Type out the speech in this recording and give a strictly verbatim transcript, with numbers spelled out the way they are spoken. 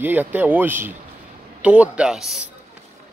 Até hoje, todas.